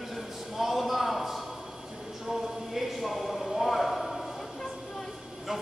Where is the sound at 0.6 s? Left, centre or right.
Centre.